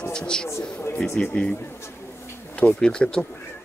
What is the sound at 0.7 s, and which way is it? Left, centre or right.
Speech, left.